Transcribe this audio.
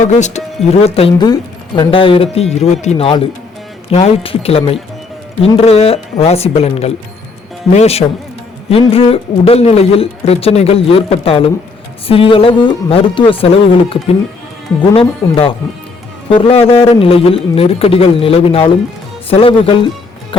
August 25, 2024 ஞாயிற்றுக்கிழமை. இன்றைய ராசி பலன்கள். மேஷம். இன்று உடல்நிலையில் பிரச்சனைகள் ஏற்பட்டாலும் சிறிதளவு மருத்துவ செலவுகளுக்கு பின் குணம் உண்டாகும். பொருளாதார நிலையில் நெருக்கடிகள் நிலவினாலும் செலவுகள்.